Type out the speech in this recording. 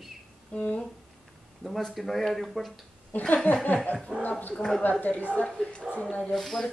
No más que no hay aeropuerto. No, pues cómo iba a aterrizar sin aeropuerto.